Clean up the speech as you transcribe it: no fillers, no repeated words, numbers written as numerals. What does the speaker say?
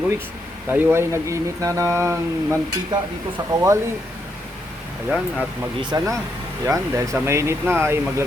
Weeks, tayo ay nag-init na ng mantika dito sa kawali. Ayan, at magisa na. Ayan, dahil sa mainit na ay maglagay.